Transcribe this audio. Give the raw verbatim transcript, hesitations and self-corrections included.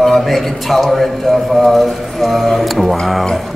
Uh, make it tolerant of uh, uh, Wow.